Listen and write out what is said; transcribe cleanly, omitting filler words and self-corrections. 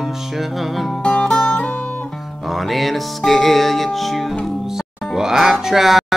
On any scale you choose. Well, I've tried.